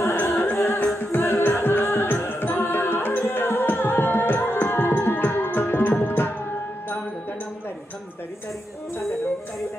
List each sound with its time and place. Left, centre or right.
0.0 s music: left